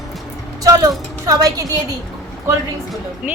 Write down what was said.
চলো সবাইকে দিয়ে দিই কোল্ড ড্রিঙ্কস গুলো।